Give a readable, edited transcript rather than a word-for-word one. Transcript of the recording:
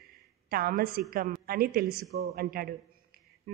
తామసికం అని తెలుసుకో అంటాడు.